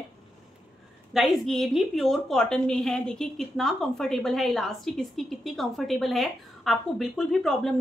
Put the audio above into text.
Guys ये भी pure cotton में है, देखिए कितना कंफर्टेबल है, इलास्टिक इसकी कितनी कंफर्टेबल है, आपको बिल्कुल भी प्रॉब्लम।